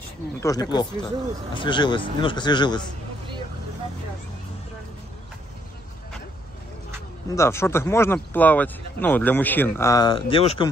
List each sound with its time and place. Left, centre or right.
0.4 s speech: centre
7.3 s speech: centre